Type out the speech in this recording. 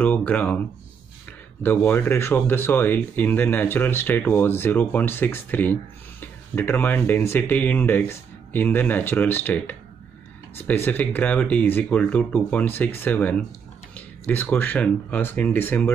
Gram. The void ratio of the soil in the natural state was 0.63. Determine density index in the natural state. Specific gravity is equal to 2.67. This question asked in December.